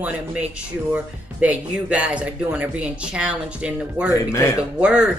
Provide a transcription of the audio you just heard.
Want to make sure that you guys are doing or being challenged in the word. Amen. Because the word